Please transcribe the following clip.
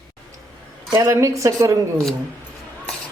त्याला मिक्स करून घेऊ.